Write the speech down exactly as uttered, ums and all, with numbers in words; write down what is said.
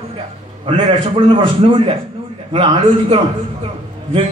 അതുകൊണ്ട് രക്ഷപ്പെടുന്ന പ്രശ്നവുമില്ല. നിങ്ങൾ ആലോചിക്കണം. ഇത്.